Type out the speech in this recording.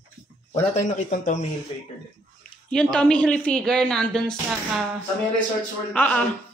Wala tayong nakitang Tommy Hilfiger. Yung Tommy Hilfiger nandun sa Sa may Resorts World. Ah.